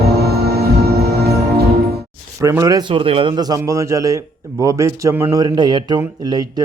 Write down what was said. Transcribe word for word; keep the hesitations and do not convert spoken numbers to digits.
പ്രിയമുള്ളവരെ, സുഹൃത്തുക്കളെ, അതെന്താ സംഭവം എന്ന് വെച്ചാൽ ബോബി ചെമ്മണ്ണൂരിന്റെ ഏറ്റവും ലേറ്റസ്റ്റ്.